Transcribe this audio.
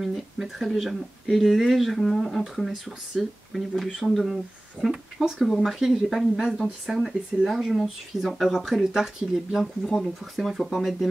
Mais très légèrement. Et légèrement entre mes sourcils, au niveau du centre de mon front. Je pense que vous remarquez que j'ai pas mis masse d'anti-cerne et c'est largement suffisant. Alors après le Tarte il est bien couvrant, donc forcément il faut pas en mettre des